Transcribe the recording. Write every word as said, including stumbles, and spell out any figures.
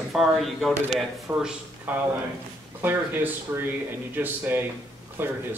Safari, you go to that first column, Right. clear history, and you just say clear history.